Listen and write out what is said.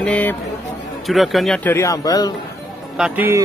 Ini juragannya dari Ambal. Tadi